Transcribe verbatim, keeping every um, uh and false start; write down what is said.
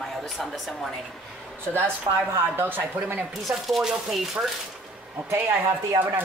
My other son doesn't want any. So that's five hot dogs. I put them in a piece of foil paper. Okay, I have the oven on.